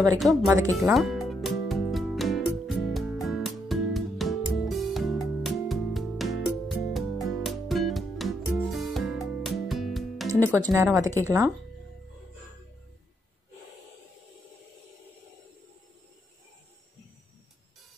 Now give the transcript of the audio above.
வரைக்கும் வதக்கிக்கலாம். இன்னும் கொஞ்சம் நேரம் வதக்கிக்கலாம்.